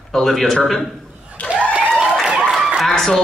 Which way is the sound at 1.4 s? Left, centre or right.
Left.